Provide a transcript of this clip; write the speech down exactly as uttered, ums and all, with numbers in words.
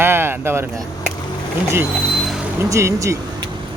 ஆ, இந்த பாருங்க, இஞ்சி இஞ்சி இஞ்சி.